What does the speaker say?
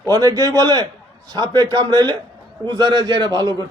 অনেকেই বলে সাপে কামড়াইলে উজারে জেরে ভালো করতে।